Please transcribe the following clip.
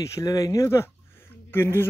2 lira iniyor da gündüz.